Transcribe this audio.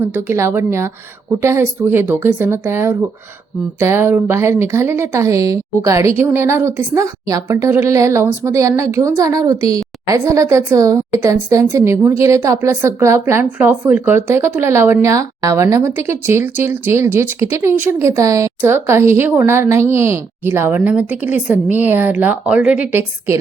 म्हणतो की लावण्या, कुठे आहेस तू? हे दोघे जण तयार होऊन बाहेर निघालेलेच आहे. तू गाडी घेऊन येणार होतीस ना? आपण ठरवलेल्या लाऊन्समध्ये यांना घेऊन जाणार होती. काय झालं त्याचं? ते त्यांचे त्यांचे निघून गेले तर आपला सगळा प्लॅन फ्लॉप होईल, कळतंय का तुला लावण्या? लावण्या म्हणते की chill chill chill जीच, किती टेन्शन घेताय, काहीही होणार नाहीये. ही लावण्या म्हणते की लिसन, मी एआरला ऑलरेडी टेक्स्ट केलं.